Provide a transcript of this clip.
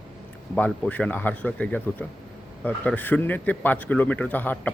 बालपोषण आहारसुद्धा त्याच्यात होतं. तर 0 ते 5 किलोमीटरचा हा टप्पा.